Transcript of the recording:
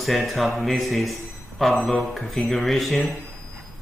Set up this is upload configuration.